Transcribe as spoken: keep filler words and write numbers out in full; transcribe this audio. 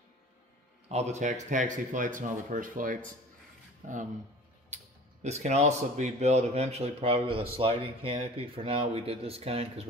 All the tax taxi flights and all the first flights. Um, this can also be built eventually probably with a sliding canopy. For now, we did this kind because